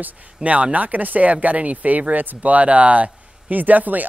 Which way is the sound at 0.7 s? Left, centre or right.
Right.